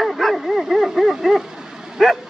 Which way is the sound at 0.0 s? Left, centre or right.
Centre.